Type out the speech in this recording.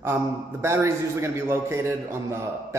The battery is usually going to be located on the